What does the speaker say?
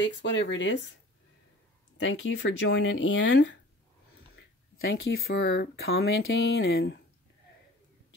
Whatever it is. Thank you for joining in. Thank you for commenting and